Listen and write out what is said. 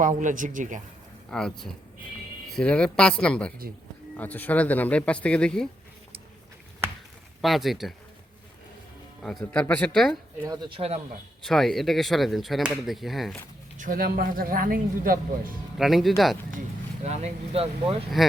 পাগুলো ঝিকঝিকা। আচ্ছা, সিরিয়ালের 5 নাম্বার। জি। আচ্ছা, সরাই দেন, আমরা এই পাশ থেকে দেখি। 5 এটা। আচ্ছা, তার পাশেরটা? এটা হচ্ছে 6 নাম্বার। 6, এটাকে সরাই দেন, 6 নাম্বারটা দেখি। হ্যাঁ। 6 নাম্বার হচ্ছে রানিং দুই দাঁত বয়স। রানিং দুই দাঁত? জি, রানিং দুই দাঁত বয়স। হ্যাঁ।